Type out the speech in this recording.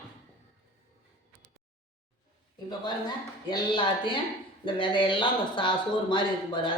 இப்போ பாருங்கள், எல்லாத்தையும் இந்த விதையெல்லாம் அந்த சோறு மாதிரி இருக்கும் பாரு.